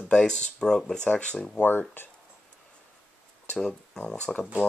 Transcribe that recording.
The base is broke, but it's actually worked to almost like a blown.